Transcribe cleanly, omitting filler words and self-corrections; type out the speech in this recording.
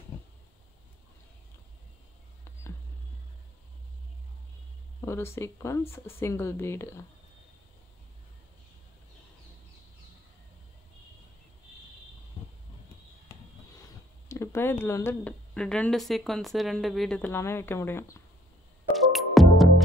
ஒரு sequence single bead. இப்போ இதில் வந்து ரெண்டு சீக்வன்ஸு ரெண்டு பீடு இதெல்லாமே வைக்க முடியும்.